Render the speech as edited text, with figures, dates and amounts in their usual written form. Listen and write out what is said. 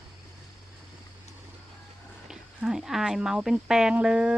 อ้ายเหมาเป็นแปลงเล